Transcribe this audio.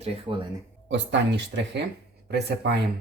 3 хвилини. Останні штрихи присипаємо.